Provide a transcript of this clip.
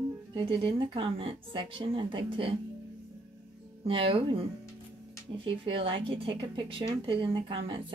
Put it in the comments section. I'd like to know, and if you feel like it, take a picture and put it in the comments.